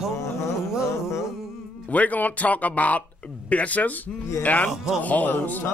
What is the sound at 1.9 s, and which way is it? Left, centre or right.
Speech, left.